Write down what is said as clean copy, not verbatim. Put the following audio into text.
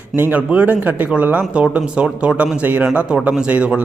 நீங்கள் வீடும் கட்டிக்கொள்ளலாம், தோட்டமும் செய்கிறேன்டா தோட்டமும் செய்து கொள்ளலாம்.